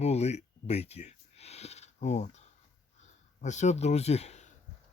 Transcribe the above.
Були биті. От. Ось от, друзі.